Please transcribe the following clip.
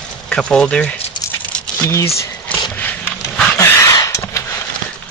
Cup holder, keys.